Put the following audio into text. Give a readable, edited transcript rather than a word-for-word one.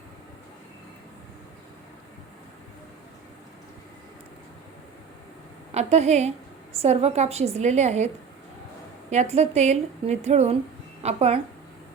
आता हे सर्व काप शिजलेले आहेत. यातलं तेल निथळून आपण.